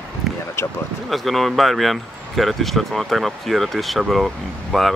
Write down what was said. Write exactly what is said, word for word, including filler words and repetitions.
Milyen a csapat? Én azt gondolom, hogy bármilyen keret is lett volna tegnap kihirdetésre ebből a.